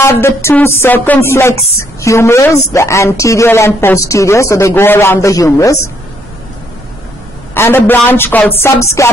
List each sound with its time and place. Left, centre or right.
0.0 s music: centre
7.5 s music: centre